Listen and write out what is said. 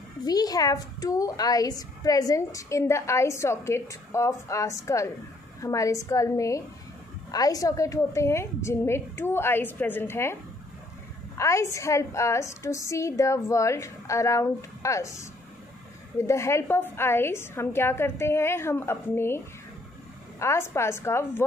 We have two eyes present in the eye socket of our skull. हमारे school में आई socket होते हैं जिनमें to eyes present हैं। Eyes help us to see the world around us. With the help of eyes हम क्या करते हैं, हम अपने आसपास का।